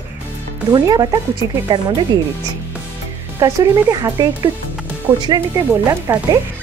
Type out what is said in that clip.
ধনিয়া পাতা কুচি তার মধ্যে দিয়ে দিচ্ছি। কাসুরি মেথি হাতে একটু কচলে নিতে বললাম, তাতে।